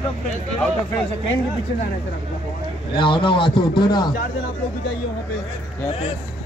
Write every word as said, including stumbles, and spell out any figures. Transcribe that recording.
Out of frame sir, crane के पीछे जाना है सर आपको। अरे आओ ना, वहाँ से उठो ना। चार जन आप लोग भी जाइए वहाँ पे। यहाँ पे।